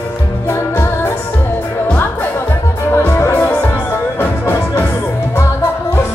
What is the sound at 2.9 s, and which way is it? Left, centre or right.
Music, left.